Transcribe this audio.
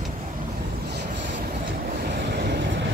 (no speech)